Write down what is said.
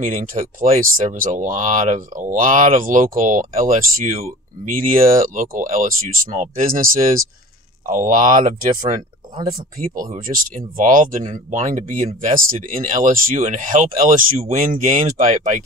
Meeting took place, there was a lot of local LSU media, local LSU small businesses, a lot of different people who were just involved in wanting to be invested in LSU and help LSU win games by